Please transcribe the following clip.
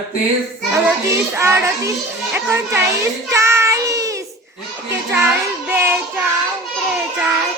30, 37, 38, 39, 40, 41, 42, 43, 44.